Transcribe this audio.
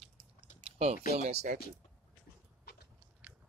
Huh, film that statue.